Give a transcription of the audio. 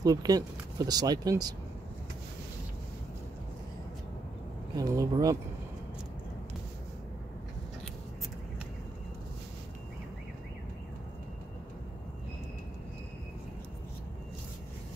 Lubricant for the slide pins. Kind of lube her up.